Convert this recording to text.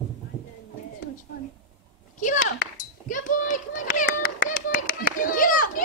Too much fun. Kilo! Good boy, come on, Kilo! Good boy, come on, Kilo! Kilo!